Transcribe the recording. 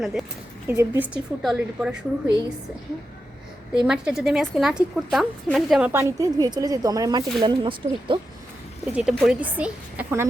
আপনাদের। এই যে বৃষ্টির ফুটা অলরেডি পড়া শুরু হয়ে গেছে। তো এই মাটিটা যদি আমি আজকে না ঠিক করতাম, এই মাটিটা আমার পানিতে ধুয়ে চলে যেত, আমার মাটিগুলো নষ্ট হইতো। তো যেটা ভরে দিচ্ছি, এখন আমি।